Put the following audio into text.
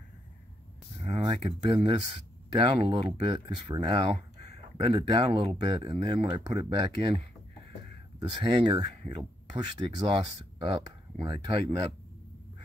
Well, I could bend this down a little bit just for now. Bend it down a little bit, and then when I put it back in this hanger, it'll push the exhaust up when I tighten that.